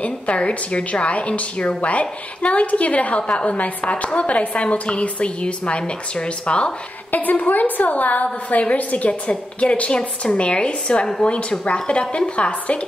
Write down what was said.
In thirds, your dry into your wet. And I like to give it a help out with my spatula, but I simultaneously use my mixer as well. It's important to allow the flavors to get a chance to marry, so I'm going to wrap it up in plastic.